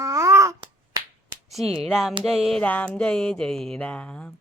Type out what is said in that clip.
Shriram Jay Ram Jay Jay Ram.